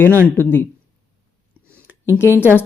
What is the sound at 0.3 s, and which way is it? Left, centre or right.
Speech, left.